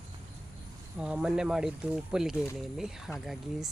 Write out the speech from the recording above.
ಮೊನ್ನೆ ಮಾಡಿದ್ದು ಉಪ್ಪಲಿಗೆ ಎಲೆಯಲ್ಲಿ, ಹಾಗಾಗಿ.